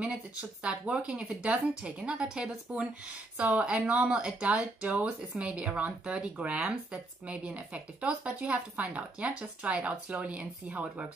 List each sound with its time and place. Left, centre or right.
0.0 s speech: centre